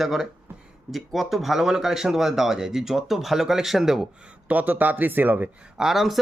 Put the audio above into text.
করে যে কত ভালো ভালো কালেকশন তোমাদের দেওয়া যায়, যে যত ভালো কালেকশন দেবো তত তাড়াতাড়ি সেল হবে আরামসে।